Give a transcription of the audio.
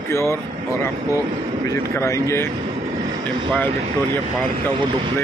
की ओर और आपको विजिट कराएंगे empire Victoria park का वो डुप्ले।